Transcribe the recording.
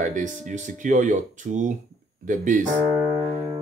Like this, you secure your two, the base.